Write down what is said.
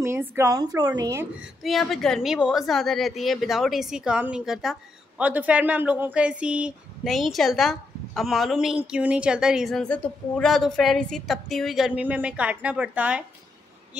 Means ground floor नहीं है, तो यहाँ पे गर्मी बहुत ज़्यादा रहती है, विदाउट एसी काम नहीं करता। और दोपहर में हम लोगों का एसी नहीं चलता, अब मालूम नहीं क्यों नहीं चलता, रीज़न से। तो पूरा दोपहर इसी तपती हुई गर्मी में हमें काटना पड़ता है।